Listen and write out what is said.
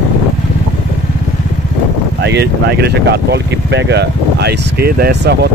Na Igreja Católica e pega à esquerda essa rota.